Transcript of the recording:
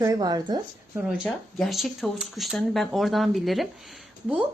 Köy vardı Nur Hoca. Gerçek tavus kuşlarını ben oradan bilirim. Bu.